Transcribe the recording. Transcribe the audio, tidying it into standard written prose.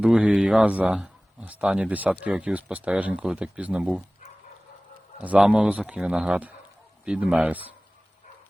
Другий раз за останні десятки років спостережень, коли так пізно був заморозок і виноград підмерз.